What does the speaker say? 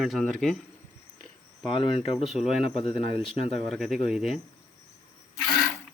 Friends అందరికీ పాలు పిండేటప్పుడు సులువైన పద్ధతి నాకు తెలిసినంత వరకు అయితే ఇదే.